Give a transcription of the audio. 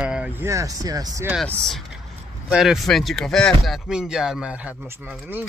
Yes, yes, yes. Beröffentjük a verdát mindjárt, mert hát most már nincs.